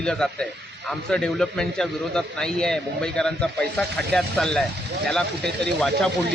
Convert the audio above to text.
दिलं जात आहे. आमचं डेव्हलपमेंटच्या विरोधात नाही आहे. मुंबईकरांचा पैसा खड्ड्यात चालला आहे, त्याला कुठेतरी वाचा फोडली.